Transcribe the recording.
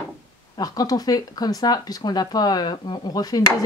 Alors quand on fait comme ça, puisqu'on l'a pas, on refait une deuxième.